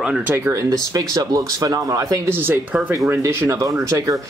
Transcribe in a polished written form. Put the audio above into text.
Undertaker, and this fix-up looks phenomenal. I think this is a perfect rendition of Undertaker.